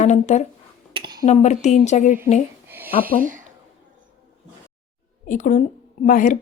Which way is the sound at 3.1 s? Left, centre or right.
Right.